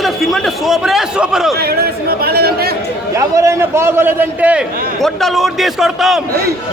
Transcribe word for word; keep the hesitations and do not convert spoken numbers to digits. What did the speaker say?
Cinema అంటే సూపరే super. ఎవరైనా బాగోలేదంటే గుడ్డలు ఊడి తీసుకొడతాం.